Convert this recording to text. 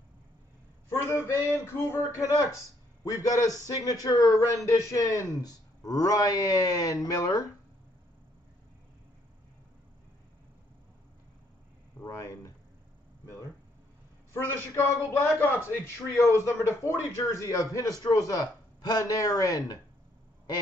For the Vancouver Canucks, we've got a signature renditions, Ryan Miller. Ryan Miller. For the Chicago Blackhawks, a trios number to 40 jersey of Hinostroza, Panarin,